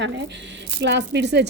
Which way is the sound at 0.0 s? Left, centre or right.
Right.